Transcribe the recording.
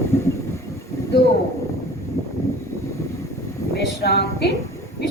2. ವಿಶ್ರಾಂತಿ.